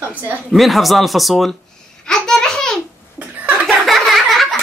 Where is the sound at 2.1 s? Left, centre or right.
Centre.